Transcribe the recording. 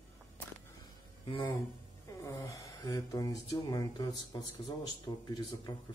Но я этого не сделал. Моя интуиция подсказала, что перезаправка.